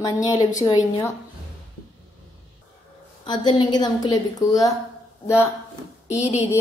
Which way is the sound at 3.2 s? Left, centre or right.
Centre.